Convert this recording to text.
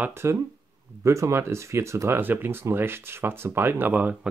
Bildformat ist 4:3, also ich habe links und rechts schwarze Balken, aber man